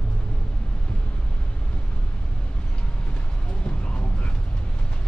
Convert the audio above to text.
Volgende halte.